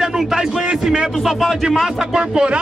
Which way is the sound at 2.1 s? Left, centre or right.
Right.